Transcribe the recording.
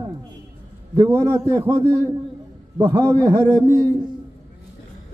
Di welatê xwe de bi hawê herêmî.